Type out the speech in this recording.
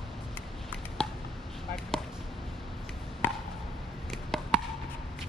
5.